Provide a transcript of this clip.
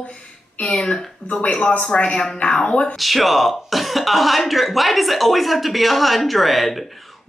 In the weight loss where I am now. Sure. 100. Why does it always have to be 100?